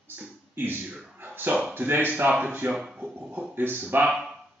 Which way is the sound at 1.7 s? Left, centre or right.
Right.